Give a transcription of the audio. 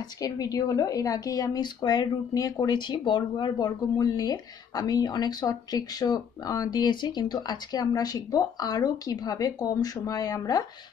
আজকের ভিডিও হলো, এর আগেই আমি স্কোয়ার রুট নিয়ে করেছি, বর্গ আর বর্গমূল নিয়ে আমি অনেক শর্ট ট্রিক্সও দিয়েছি, কিন্তু আজকে আমরা শিখব আরও কিভাবে কম সময়ে আমরা